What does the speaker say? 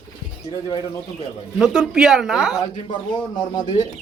সিরাজি ভাই, এটা নতুন পেয়ার ভাই। নতুন পিয়ার না? ফার্স্ট ডিম পারবো নরমাদি।